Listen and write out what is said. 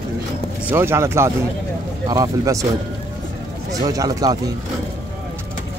زوج على 30. ارافل بسود زوج على 30.